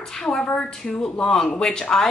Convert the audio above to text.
However, too long, which I